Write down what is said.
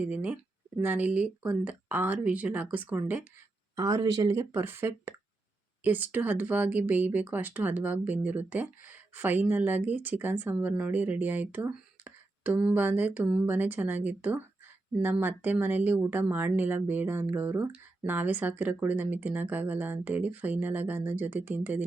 ಇದ್ದೀನಿ. ನಾನಿಲ್ಲಿ ಒಂದು 6 ವಿಷಲ್ ಹಾಕಿಸ್ಕೊಂಡೆ. 6 ವಿಷಲ್ಗೆ ಪರ್ಫೆಕ್ಟ್, ಎಷ್ಟು ಹದವಾಗಿ ಬೇಯಬೇಕೋ ಅಷ್ಟು ಹದವಾಗಿ ಬೆಂದಿರುತ್ತೆ. ಫೈನಲಾಗಿ ಚಿಕನ್ ಸಾಂಬಾರು ನೋಡಿ ರೆಡಿ ಆಯಿತು. ತುಂಬ ಅಂದರೆ ತುಂಬಾ ಚೆನ್ನಾಗಿತ್ತು. ನಮ್ಮ ಅತ್ತೆ ಮನೇಲಿ ಊಟ ಮಾಡಲಿಲ್ಲ, ಬೇಡ ಅಂದರು ಅವರು. ನಾವೇ ಸಾಕಿರೋ ಕೋಳಿ ನಮಗೆ ತಿನ್ನೋಕ್ಕಾಗಲ್ಲ ಅಂತೇಳಿ ಫೈನಲಾಗಿ ಅನ್ನದ ಜೊತೆ ತಿಂತಾಯಿದ್ದೀನಿ.